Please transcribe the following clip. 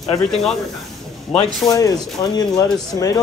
Everything on Mike's Way is onion, lettuce, tomato.